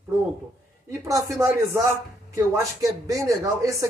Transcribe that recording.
Pronto. E para finalizar, que eu acho que é bem legal, esse